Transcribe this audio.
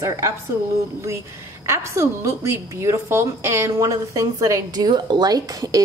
Are absolutely, absolutely beautiful. And one of the things that I do like